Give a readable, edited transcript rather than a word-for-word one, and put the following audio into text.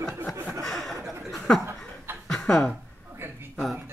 Ha.